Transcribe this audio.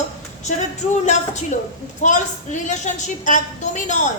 সেটা true love ছিল, false relationship একদমই নয়।